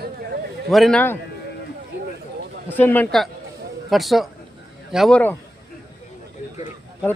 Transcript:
ವರಿನಾ ಹಸಿನ ಮೆಣ್ಕ ಕಟ್ಸು. ಯಾವೂರು?